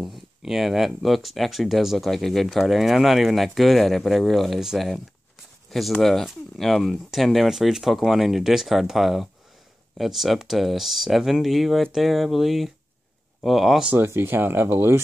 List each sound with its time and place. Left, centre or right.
0.0 s speech: centre
13.9 s speech: right